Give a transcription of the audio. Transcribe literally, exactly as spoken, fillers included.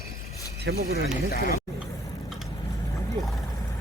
제목으로는 했어요.